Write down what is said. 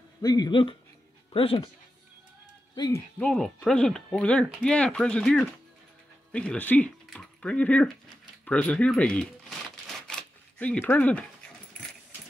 Miggy, look. Present. Miggy, no, present. Over there. Yeah, present here. Miggy, let's see. Bring it here. Present here, Miggy. Miggy, present.